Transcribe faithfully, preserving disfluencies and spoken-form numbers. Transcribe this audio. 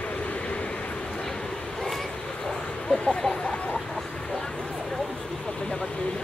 Wenn er was will, ne?